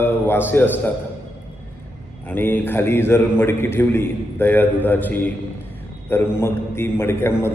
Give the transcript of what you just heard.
वासे असतात आणि खाली जर मडकी ठेवली दया दुधाची, तर मग ती मडक्यामधलं.